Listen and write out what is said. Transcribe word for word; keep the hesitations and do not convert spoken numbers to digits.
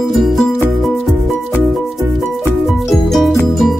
(no speech)